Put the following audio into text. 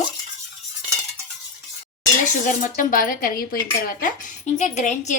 ఇలా షుగర్ మొత్తం బాగా కరిగిపోయిన తర్వాత ఇంకా గ్రైండ్.